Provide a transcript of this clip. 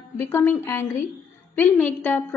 Becoming angry will make the